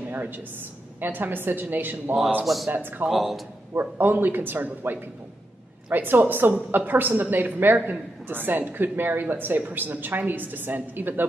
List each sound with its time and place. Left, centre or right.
1.0 s a woman's voice: right
2.4 s speech: centre
2.7 s a woman's voice: right
3.1 s speech: centre
4.0 s a woman's voice: right
5.9 s a woman's voice: right